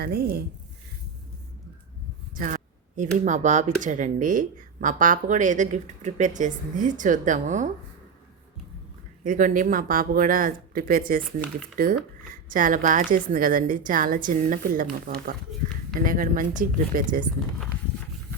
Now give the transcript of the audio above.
కానీ ఇవి మా బాబు ఇచ్చాడండి. మా పాప కూడా ఏదో గిఫ్ట్ ప్రిపేర్ చేసింది, చూద్దాము. ఇదిగోండి, మా పాప కూడా ప్రిపేర్ చేసింది గిఫ్ట్. చాలా బాగా చేసింది కదండి. చాలా చిన్న పిల్ల మా పాప, అయినా కానీ మంచిగా ప్రిపేర్ చేసింది.